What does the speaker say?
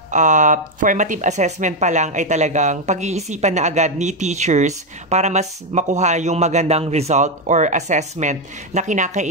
Formative assessment pa lang ay talagang pag-iisipan na agad ni teachers para mas makuha yung magandang result or assessment na kinakailangan.